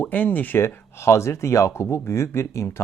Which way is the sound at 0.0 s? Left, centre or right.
Left.